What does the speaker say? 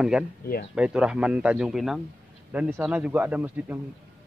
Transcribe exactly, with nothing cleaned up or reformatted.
Kan? Iya. Baiturrahman Tanjung Pinang. Dan di sana juga ada masjid yang